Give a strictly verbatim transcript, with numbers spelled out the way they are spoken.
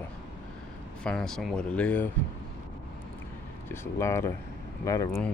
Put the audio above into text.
Find somewhere to live. Just a lot of, a lot of room.